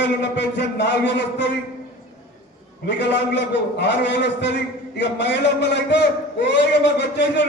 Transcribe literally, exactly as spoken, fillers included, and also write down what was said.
ఉన్న పెన్షన్ నాలుగు వేలు వస్తుంది, వికలాంగులకు ఆరు వేలు వస్తుంది. ఇక మహిళమ్మలు అయితే ఓ ఇక మాకు వచ్చేసిన.